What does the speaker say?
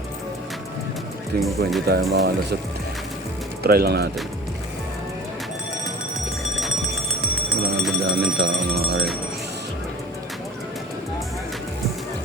Tingin ko hindi tayo makakalusot. Try lang natin. Grabe daming tao, mga ka-riders.